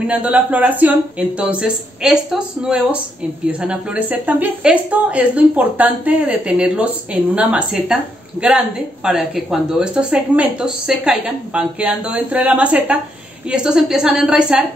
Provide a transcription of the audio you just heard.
Terminando la floración, entonces estos nuevos empiezan a florecer también. Esto es lo importante de tenerlos en una maceta grande, para que cuando estos segmentos se caigan van quedando dentro de la maceta y estos empiezan a enraizar.